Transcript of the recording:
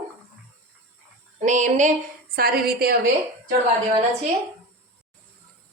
અને એમને સારી રીતે હવે ચડવા દેવાના છે.